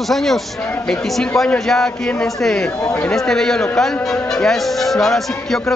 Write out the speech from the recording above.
Años? 25 años ya aquí en este bello local. Ya es, ahora sí, yo creo.